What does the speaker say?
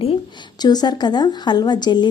చూసారు కదా, హల్వా జెల్లీ.